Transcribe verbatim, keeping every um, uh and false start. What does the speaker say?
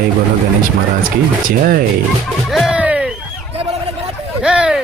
బోలో గణేష్ మహారాజ్ కి జై. జై.